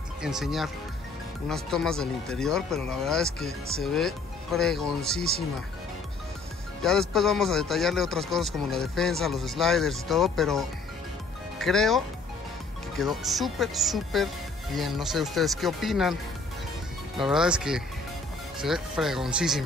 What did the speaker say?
Enseñar unas tomas del interior, pero la verdad es que se ve fregoncísima. Ya después vamos a detallarle otras cosas como la defensa, los sliders y todo, pero creo que quedó súper, súper bien. No sé ustedes qué opinan. La verdad es que se ve fregoncísima.